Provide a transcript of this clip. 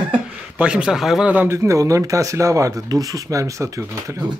Bak şimdi sen hayvan adam dedin de onların bir tane silahı vardı. Dursus mermisi atıyordu, hatırlıyor musun?